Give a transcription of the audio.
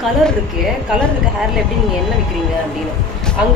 Colour இருக்கே, colour இருக்க ஹேரில் எப்படி நீங்கள் என்ன விற்கிறீங்க அப்படின்னு. அங்கே.